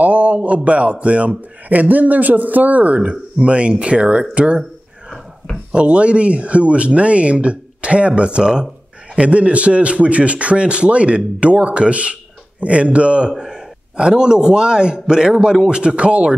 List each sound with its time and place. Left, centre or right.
0.0 s a sound: right
0.7 s a man's voice: right
3.0 s a man's voice: right
4.1 s speech: centre
5.7 s a man's voice: right
13.9 s a man's voice: right